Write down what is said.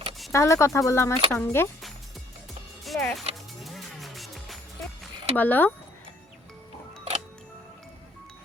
তাহলে কথা বলো আমার সঙ্গে। না। বলো।